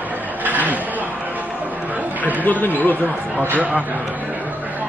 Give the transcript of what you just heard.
哎，不过这个牛肉真好吃，好吃啊。